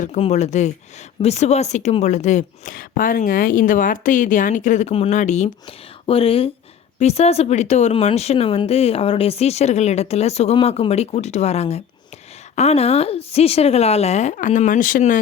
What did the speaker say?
இருக்கும் பொழுது, விசுவாசிக்கும் பொழுது, பாருங்க, இந்த வார்த்தையை தியானிக்கிறதுக்கு முன்னாடி ஒரு பிசாசு பிடித்த ஒரு மனுஷனை வந்து அவருடைய சீஷர்களிடத்துல சுகமாக்கும்படி கூட்டிகிட்டு வராங்க. ஆனால் சீஷர்களால் அந்த மனுஷனை